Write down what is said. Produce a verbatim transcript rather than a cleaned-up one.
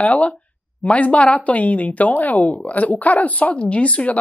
Ela mais barato ainda. Então é o, o cara só disso já dá.